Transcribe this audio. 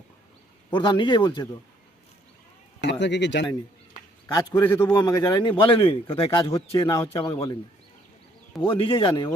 প্রধান নিজেই বলছে তো। আপনাকে কি জানায়নি? কাজ করেছে তবুও আমাকে জানায়নি, বলেনি কোথায় কাজ হচ্ছে না হচ্ছে, আমাকে বলেনি। ও নিজেই জানে।